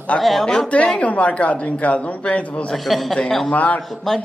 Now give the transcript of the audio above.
Eu tenho marcado em casa, não pense você que eu não tenho, eu marco. Mas